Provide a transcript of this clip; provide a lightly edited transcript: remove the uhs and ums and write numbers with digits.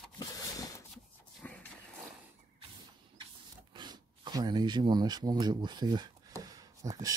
Quite an easy one, as long as it was here, like a